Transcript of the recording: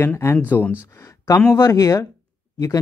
And zones. Come over here, you can